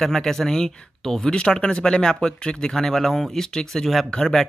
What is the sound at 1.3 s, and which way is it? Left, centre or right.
Speech, left.